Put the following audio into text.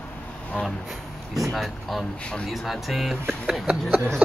On East 19.